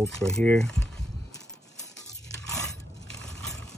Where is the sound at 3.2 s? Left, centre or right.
Centre.